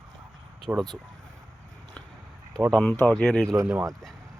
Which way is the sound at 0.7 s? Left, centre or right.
Right.